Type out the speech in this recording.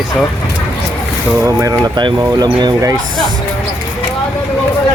So mayroon na tayong maulam ngayon, guys.